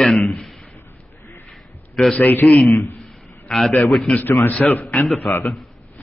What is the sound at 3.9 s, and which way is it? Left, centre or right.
Speech, centre.